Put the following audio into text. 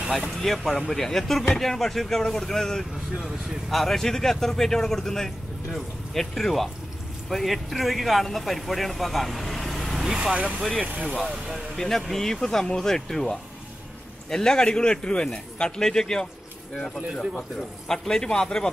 വലിയ പഴംപൊരിയാണ്. എത്ര റുപ്യാണ് ബഷീർക്ക് അവിടെ കൊടുക്കുന്നത്? ആ റഷീദ്ക്ക് എത്ര റുപ്യ ഇവിടെ കൊടുക്കുന്നത്? 8 രൂപ. ഇപ്പൊ 8 രൂപയ്ക്ക് കാണുന്ന പരിപ്പൊടിയാണ് ഇപ്പൊ കാണുന്നത്. ഈ പഴംപൊരി 8 രൂപ, പിന്നെ ബീഫ് സമൂസ 8 രൂപ, എല്ലാ കടികളും 8 രൂപ തന്നെ. കട്ട്ലേറ്റ് ഒക്കെയോ? കട്ട്ലേറ്റ് മാത്രമേ.